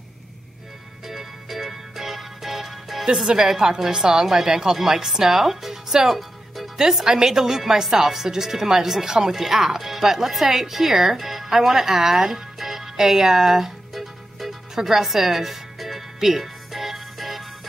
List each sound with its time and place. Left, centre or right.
1.0 s music: centre
3.3 s speech: centre
6.1 s music: centre
6.8 s speech: centre
14.8 s music: centre